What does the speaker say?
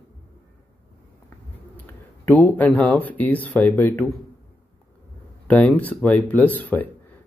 2 and half is 5 by 2 times y plus 5.